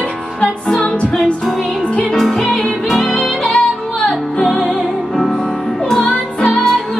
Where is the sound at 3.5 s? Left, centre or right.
Left; by 6.8 s centre.